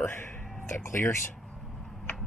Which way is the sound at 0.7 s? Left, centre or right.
Left.